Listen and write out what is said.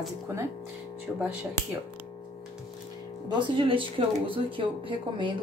Básico, né? Deixa eu baixar aqui, ó. O doce de leite que eu uso e que eu recomendo.